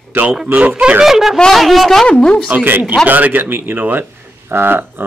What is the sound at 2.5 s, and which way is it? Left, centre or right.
Speech, right.